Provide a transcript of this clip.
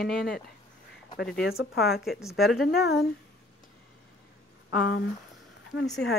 In it, but it is a pocket. It's better than none. Let me see how